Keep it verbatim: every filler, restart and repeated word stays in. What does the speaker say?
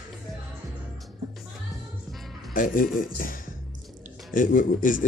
It, it, it, it,